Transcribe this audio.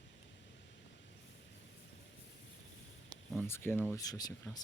Вон скинулось щось якраз.